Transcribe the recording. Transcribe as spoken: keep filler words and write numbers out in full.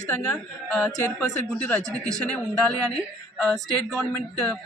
ఖచ్చితంగా చైర్పర్సన్ గుంటి రజనీ కిషనే ఉండాలి అని స్టేట్ గవర్నమెంట్.